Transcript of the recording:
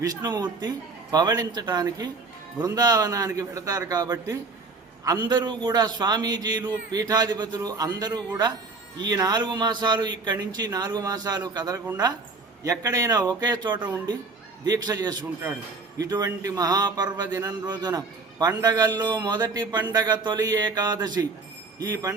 విష్ణుమూర్తి పవళించటానికి బృందావనానికి పెడతారు. కాబట్టి అందరూ కూడా స్వామీజీలు, పీఠాధిపతులు అందరూ కూడా ఈ 4 మాసాలు ఇక్కడి నుంచి 4 మాసాలు కదలకుండా ఎక్కడైనా ఒకే చోట ఉండి దీక్ష చేసుకుంటాడు. ఇటువంటి మహాపర్వదినం రోజున పండగల్లో మొదటి పండగ తొలి ఏకాదశి. ఈ పండగ.